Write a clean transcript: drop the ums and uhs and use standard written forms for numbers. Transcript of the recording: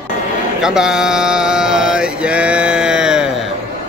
乾杯！耶！